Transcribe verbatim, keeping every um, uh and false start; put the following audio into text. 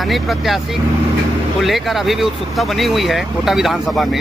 स्थानीय प्रत्याशी को लेकर अभी भी उत्सुकता बनी हुई है कोटा विधानसभा में।